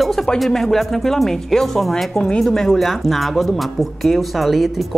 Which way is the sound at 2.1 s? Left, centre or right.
Centre.